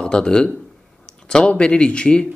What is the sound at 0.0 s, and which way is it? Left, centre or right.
Speech, centre.